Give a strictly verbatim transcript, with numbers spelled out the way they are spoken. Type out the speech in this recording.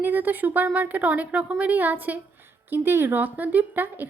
এমনিতে তো super market অনেক রকমেরই আছে, কিন্তু এই রত্নদ্বীপটা।